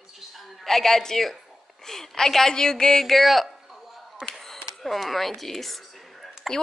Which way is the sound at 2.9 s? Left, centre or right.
Centre.